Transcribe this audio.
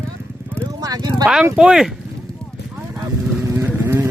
ปังปุย